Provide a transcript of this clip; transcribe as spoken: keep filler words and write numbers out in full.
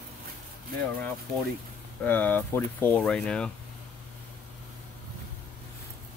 They're around forty, uh, forty-four right now.